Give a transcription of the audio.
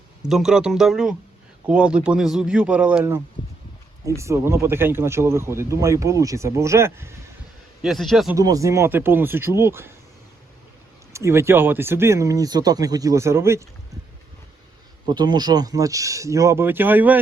Домкратом давлю, кувалдою понизу б'ю паралельно. І все, воно потихеньку почало виходити. Думаю, вийде, бо вже, якщо чесно, думав знімати повністю чулок і витягувати сюди. Ну, мені це так не хотілося робити. Тому що його або витягай весь.